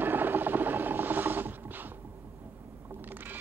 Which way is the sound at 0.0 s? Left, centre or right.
Right.